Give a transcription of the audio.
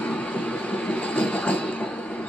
(no speech)